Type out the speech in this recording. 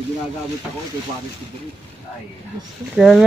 Ginagamit ako kay Pare Cedric. Kaya.